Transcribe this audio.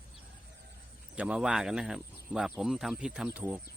จะมาว่ากันนะครับ ว่าผมทำผิดทำถูก